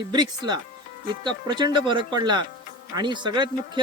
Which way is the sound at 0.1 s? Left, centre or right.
Centre.